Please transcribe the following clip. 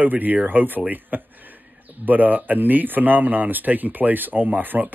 COVID here, hopefully. But a neat phenomenon is taking place on my front